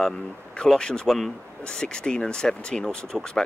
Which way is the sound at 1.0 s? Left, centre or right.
Centre.